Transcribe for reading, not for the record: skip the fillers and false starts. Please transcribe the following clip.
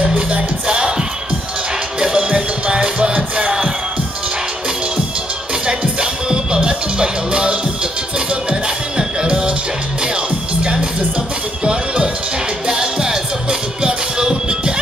До конца, я по моего отца. Найти самую палатку по головке, запиться фотографии на коробке. С камень засовывают горло, когда твоя собака горло убегает.